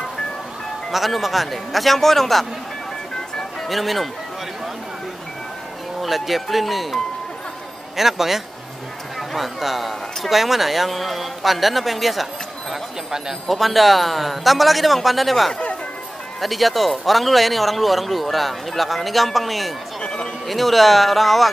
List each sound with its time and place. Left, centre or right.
0.9 s speech: centre
3.6 s speech: centre
5.9 s a man's voice: centre
13.5 s speech: centre
20.0 s music: left
20.4 s speech: centre